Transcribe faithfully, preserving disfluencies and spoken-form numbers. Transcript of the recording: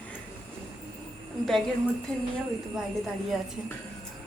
ব্যাগের মধ্যে নিয়ে ওই তো বাইরে দাঁড়িয়ে আছে।